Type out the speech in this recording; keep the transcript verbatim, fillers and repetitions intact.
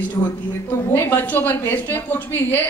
होती है तो वो नहीं, बच्चों पर बेस्ड है कुछ भी ये।